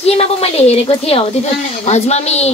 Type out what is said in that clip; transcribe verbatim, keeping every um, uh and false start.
केमा पो मैले हेरेको थिएँ हौ त्यो हजुरमामी।